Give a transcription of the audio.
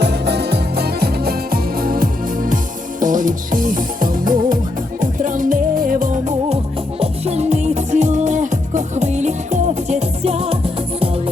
Полі чистому, у травневому, по пшениці легко хвилі котяться.